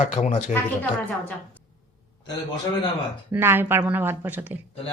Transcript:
খাবো না আজকে, রেখে দাও, থাক। যাও যাও। তাহলে বসাবে না ভাত? না, আমি পারবো না ভাত বসাতে।